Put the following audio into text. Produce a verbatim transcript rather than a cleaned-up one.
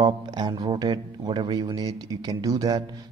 And rotate whatever you need, you can do that.